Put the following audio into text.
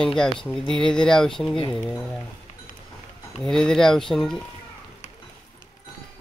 କି ଆଉସନ୍ କି, ଧୀରେ ଧୀରେ ଆଉସନ୍ କି, ଧୀରେ ଧୀରେ ଧୀରେ ଧୀରେ ଆଉସନ୍ କି।